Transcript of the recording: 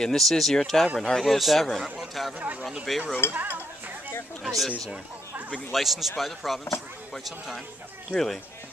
And this is your tavern, Hartwell Tavern. Hartwell Tavern. We're on the Bay Road. I see, sir. We've been licensed by the province for quite some time. Really?